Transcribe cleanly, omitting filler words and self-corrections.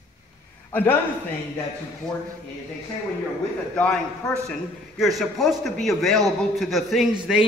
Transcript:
Another thing that's important is they say when you're with a dying person, you're supposed to be available to the things they